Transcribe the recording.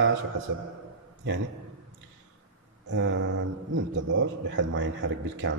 وحسب يعني. ننتظر لحد ما ينحرق بالكامل.